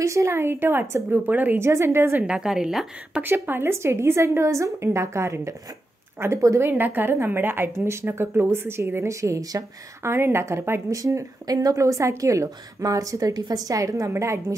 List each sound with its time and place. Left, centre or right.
0.0 s a woman's voice: right
1.6 s a woman's voice: right
2.2 s a woman's voice: centre
3.4 s a woman's voice: right
6.7 s a woman's voice: right
9.2 s a woman's voice: right
10.0 s a woman's voice: right
10.9 s a woman's voice: right